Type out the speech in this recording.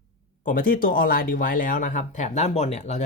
กดมาที่ตัว online device แล้วนะครับ แถบด้านบนเนี่ยเราจะ